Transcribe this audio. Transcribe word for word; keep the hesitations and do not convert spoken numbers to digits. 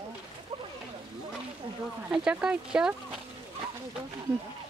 はい、じゃあ帰っちゃう。うん。